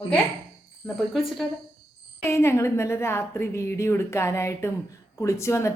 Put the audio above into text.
Okay, എന്നാൽ പോയി കുളിച്ചിട്ട് വരാം. ഞങ്ങൾ ഇന്നലെ രാത്രി വീഡിയോ എടുക്കാനായിട്ടും കുളിച്ച് വന്നിട്ട്.